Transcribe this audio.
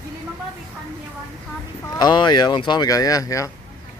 You remember we come here one time before? Oh yeah, a long time ago, yeah.